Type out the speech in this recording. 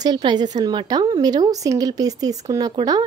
Sale prices అనమాట. మీరు single piece తీసుకున్నా కూడా.